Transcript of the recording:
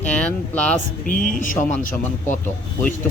N plus P সমান সমান কত? বহিস্থ।